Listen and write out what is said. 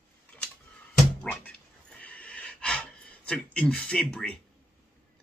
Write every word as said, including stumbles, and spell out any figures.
Right. So in February,